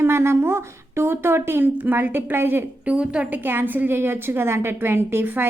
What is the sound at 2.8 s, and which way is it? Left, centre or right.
A woman's voice, centre.